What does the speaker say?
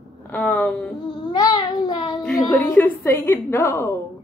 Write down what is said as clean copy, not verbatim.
No. What are you saying no?